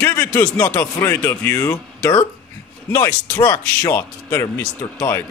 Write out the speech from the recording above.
Kivitu's not afraid of you, Derp. Nice track shot there, Mr. Tiger.